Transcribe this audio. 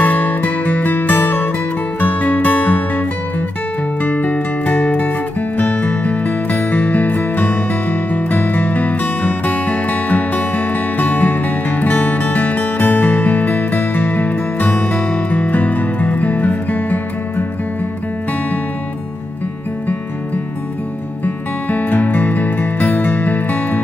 (no speech)